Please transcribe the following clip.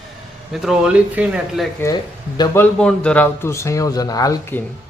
મિત્રો, ઓલિફિન એટલે કે ડબલ બોન્ડ ધરાવતું સંયોજન, આલ્કિન.